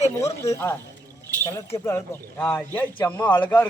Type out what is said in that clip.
முகர்ந்து கலர்ச்சி எப்படி அழகும். ஏன் செம்ம அழகா.